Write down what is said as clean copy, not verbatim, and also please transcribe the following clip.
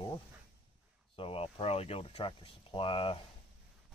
So I'll probably go to Tractor Supply.